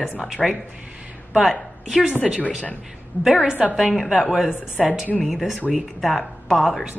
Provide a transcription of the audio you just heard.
As much, right? But here's the situation. There is something that was said to me this week that bothers